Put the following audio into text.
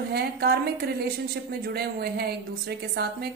हैं कार्मिक रिलेशनशिप में जुड़े हुए हैं एक दूसरे के साथ में।